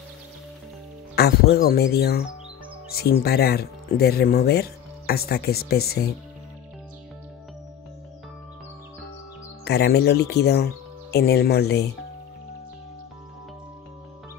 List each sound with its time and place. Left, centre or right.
1.1 s speech: left
9.7 s speech: left